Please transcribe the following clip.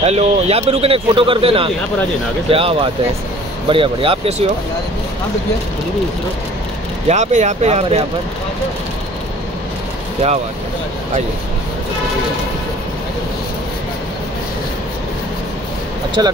Hello, यहाँ पे रुके ना, एक फोटो कर देना। यहाँ पर आ जाइए ना आगे। क्या बात है, बढ़िया बढ़िया। आप कैसी हो? यहाँ पे यहाँ पे यहाँ पे यहाँ पर। क्या बात है, आइए। अच्छा लगा।